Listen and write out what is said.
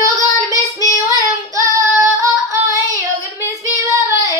You're gonna miss me when I'm gone. You're gonna miss me by my